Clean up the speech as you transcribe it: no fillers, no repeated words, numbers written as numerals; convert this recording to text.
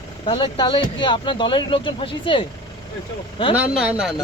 তাহলে কি আপনার দলের লোকজন ফাঁসিয়েছে? না না না না।